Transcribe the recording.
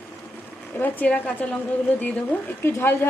এবার চেরা কাঁচা লঙ্কাগুলো দিয়ে দেবো। একটু ঝাল ঝাল।